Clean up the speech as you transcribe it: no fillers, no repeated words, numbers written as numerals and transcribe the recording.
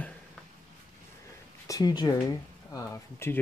TJ from TJ.